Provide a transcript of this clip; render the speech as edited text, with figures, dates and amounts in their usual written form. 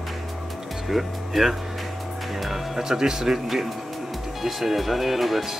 It's good. Yeah. Yeah. That's this area is a little bit.